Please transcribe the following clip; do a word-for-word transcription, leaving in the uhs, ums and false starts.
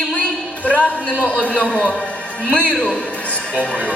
Ми прагнемо одного — миру. Спокою.